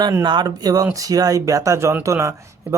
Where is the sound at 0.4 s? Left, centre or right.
Right.